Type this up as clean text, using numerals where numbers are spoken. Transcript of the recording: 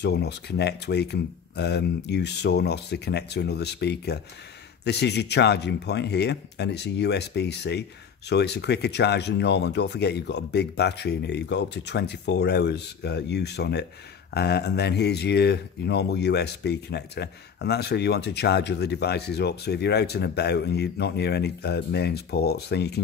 Sonos Connect, where you can use Sonos to connect to another speaker. This is your charging point here, and it's a USB-C, so it's a quicker charge than normal. Don't forget you've got a big battery in here. You've got up to 24 hours use on it. And then here's your normal USB connector, and that's where you want to charge other devices up. So if you're out and about and you're not near any mains ports, then you can